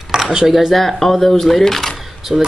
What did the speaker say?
I'll show you guys that, all those later. So let's